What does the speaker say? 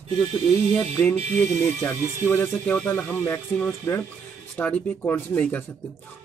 तो दोस्तों यही है ब्रेन की एक नेचर, जिसकी वजह से क्या होता है ना, हम maximum student study पे कॉन्सेंट्रेट नहीं कर सकते।